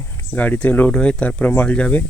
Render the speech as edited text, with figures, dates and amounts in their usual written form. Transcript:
গাড়িতে লোড হয়ে তারপরে মাল যাবে।